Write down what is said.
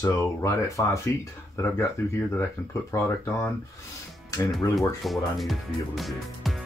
So right at 5 feet that I've got through here that I can put product on, and it really works for what I need it to be able to do.